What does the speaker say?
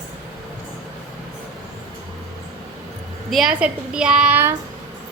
தியாஸ் எடுத்துக்கிட்டியா?